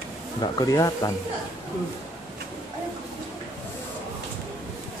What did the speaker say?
Nggak kelihatan.